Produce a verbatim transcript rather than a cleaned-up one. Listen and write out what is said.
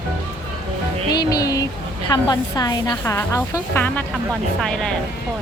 นี่มีทำบอนไซนะคะ เอาเฟื่องฟ้ามาทำบอนไซแหละทุกคน